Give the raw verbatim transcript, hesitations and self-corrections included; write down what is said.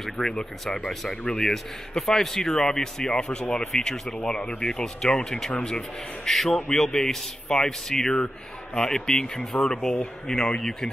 A great looking side-by-side, it really is. The five-seater obviously offers a lot of features that a lot of other vehicles don't in terms of short wheelbase, five-seater, uh, it being convertible. You know, you can